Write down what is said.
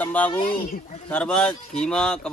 तंबाकू, शरबत, खीमा।